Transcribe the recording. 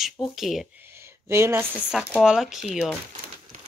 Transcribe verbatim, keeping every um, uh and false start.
Por quê? Veio nessa sacola aqui, ó.